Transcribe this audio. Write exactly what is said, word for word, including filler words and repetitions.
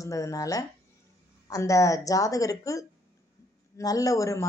இருந்ததுனால அந்த ஜாதகருக்கு நல்ல ஒரு.